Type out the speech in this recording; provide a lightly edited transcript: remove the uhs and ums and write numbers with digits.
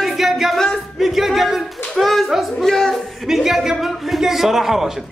مين قال قبل؟ مين قال قبل؟ فزت. Yes. مين قال قبل؟ مين قال قبل؟ صراحة راشد.